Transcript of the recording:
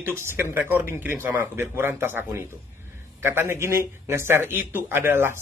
Itu screen recording kirim sama aku biar kuberantas akun itu. Katanya gini, nge-share itu adalah